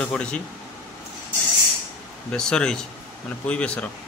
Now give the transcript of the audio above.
ପଡ଼ିଛି, ବେସର ହେଇଛି, ମାନେ ପୋଇ ବେସର।